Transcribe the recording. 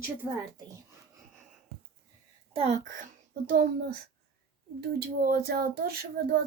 Четвертий. Так, потім у нас йдуть оця теж V20.